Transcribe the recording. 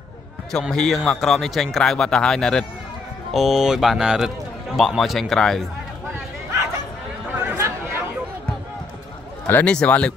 ចំហៀងមកក្របនេះចេញក្រៅបាត់ទៅហើយណារិទ្ធអូយបាទណារិទ្ធបក់មកចេញក្រៅឥឡូវនេះសេវាលើក។